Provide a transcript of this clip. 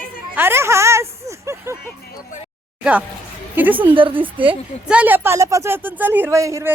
अरे हास का, किती सुंदर दिसते. चल या पालापाचोळ्यातून चल, हिरव्या हिरव्या.